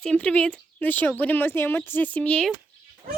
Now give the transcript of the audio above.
Всім привіт! Ну що, будемо знайомитися з сім'єю?